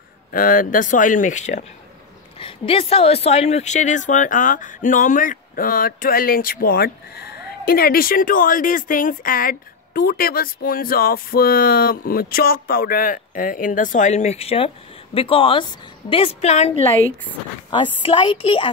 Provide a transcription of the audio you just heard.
the soil mixture. This soil mixture is for a normal 12-inch pot. In addition to all these things, add 2 tablespoons of chalk powder in the soil mixture, because this plant likes a slightly